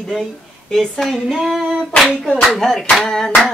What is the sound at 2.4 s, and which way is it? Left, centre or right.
Speech, centre.